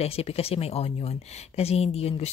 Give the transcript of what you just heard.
Recipe kasi may onion. Kasi hindi yun gusto.